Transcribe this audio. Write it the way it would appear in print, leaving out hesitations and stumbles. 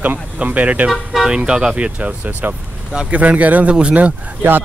Comparative तो इनका काफ़ी अच्छा है उससे स्टफ। तो आपके फ्रेंड कह रहे हैं उनसे पूछने क्या।